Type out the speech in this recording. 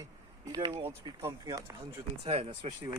You don't want to be pumping up to 110, especially when